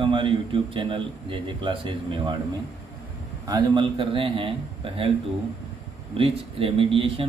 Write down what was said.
हमारे YouTube channel जे जे classes Mewar में। आज हम हल कर रहे हैं पहल 2 ब्रिज रेमिडिएशन।